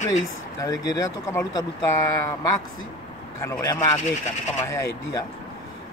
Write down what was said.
Place na rĩngĩ rĩrĩa tũkamarutaruta marks kana ũrĩa mangĩka, tũkamahe idea.